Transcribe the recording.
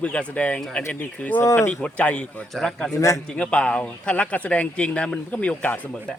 มือการแสดงอันนี้คือสำคัญที่หัวใจรักการแสดงจริงหรือเปล่า ถ้ารักการแสดงจริงนะมันก็มีโอกาสเสมอแหละ